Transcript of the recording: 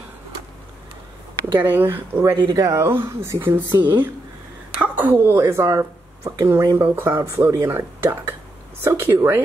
Getting ready to go, as you can see. How cool is our fucking rainbow cloud floaty and our duck? So cute, right?